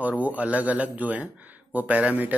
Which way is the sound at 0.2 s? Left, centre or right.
Right.